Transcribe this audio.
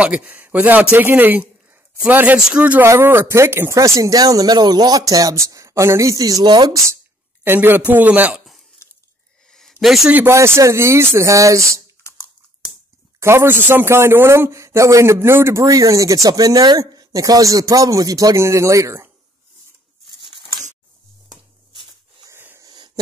Without taking a flathead screwdriver or pick and pressing down the metal lock tabs underneath these lugs and be able to pull them out. Make sure you buy a set of these that has covers of some kind on them. That way no debris or anything gets up in there and causes a problem with you plugging it in later.